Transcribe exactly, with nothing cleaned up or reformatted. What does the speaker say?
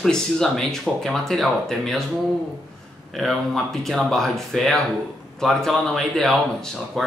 Precisamente qualquer material, até mesmo é, uma pequena barra de ferro. Claro que ela não é ideal, mas ela corta.